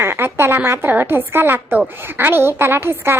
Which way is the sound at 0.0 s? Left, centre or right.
Right.